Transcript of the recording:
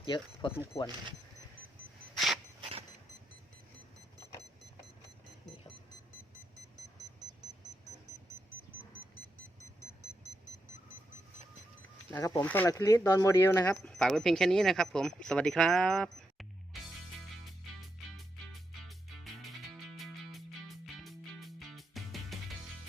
เยอะพอสมควร นี่ครับ นะครับผมสำหรับคลิปดอนโมเดลนะครับฝากไว้เพียงแค่นี้นะครับผมสวัสดีครับ